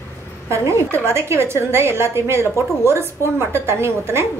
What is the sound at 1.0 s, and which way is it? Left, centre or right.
A woman's voice, right.